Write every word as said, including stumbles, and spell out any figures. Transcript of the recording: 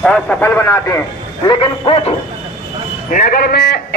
और सफल बनाते हैं। लेकिन कुछ नगर में।